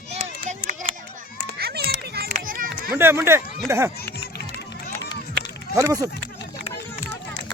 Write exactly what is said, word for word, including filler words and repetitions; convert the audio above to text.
मुंडे, मुंडे, मुंडे. हा, खाली बसून.